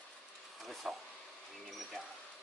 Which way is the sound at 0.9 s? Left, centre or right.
Centre.